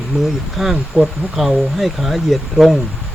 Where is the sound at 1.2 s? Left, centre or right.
Right.